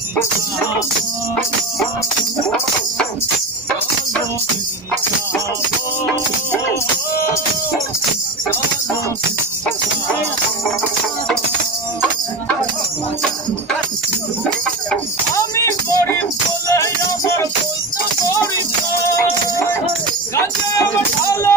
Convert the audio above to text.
আমি গরিব বলে আমার বলতে গরিব নয়, গাঞ্জা আমার ভালো।